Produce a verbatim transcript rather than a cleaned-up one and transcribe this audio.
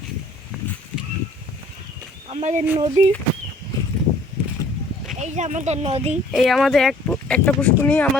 আমাদের নদী, এই যে আমাদের নদী। এই আমাদের এক একটা পুষ্কুনি। আমাদের।